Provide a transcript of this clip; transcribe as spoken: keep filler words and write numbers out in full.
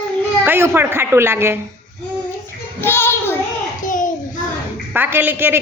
કયું ફળ ખાટું લાગે? પાકેલી કેરી.